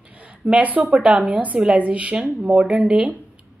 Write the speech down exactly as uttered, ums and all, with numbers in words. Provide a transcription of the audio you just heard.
Mesopotamia civilization, modern day.